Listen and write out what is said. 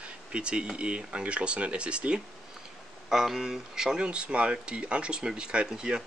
PCIe angeschlossenen SSD. Schauen wir uns mal die Anschlussmöglichkeiten hier.